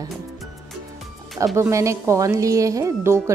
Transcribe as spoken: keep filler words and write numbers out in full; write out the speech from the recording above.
है। अब मैंने कॉर्न लिए हैं दो।